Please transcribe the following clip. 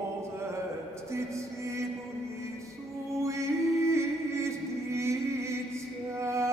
Ex discipulis suis dicens.